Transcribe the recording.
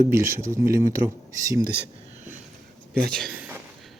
Більше, тут міліметрів 7 десь. 5.